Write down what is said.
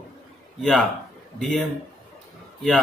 या डीएम या।